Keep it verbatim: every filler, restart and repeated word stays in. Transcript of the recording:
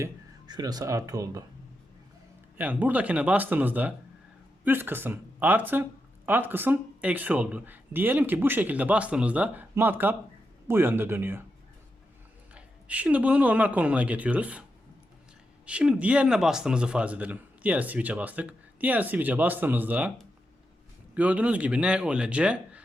Şurası artı oldu. Yani buradakine bastığımızda üst kısım artı, alt kısım eksi oldu. Diyelim ki bu şekilde bastığımızda matkap bu yönde dönüyor. Şimdi bunu normal konumuna getiriyoruz. Şimdi diğerine bastığımızı farz edelim. Diğer switch'e bastık. Diğer switch'e bastığımızda gördüğünüz gibi N O ile C.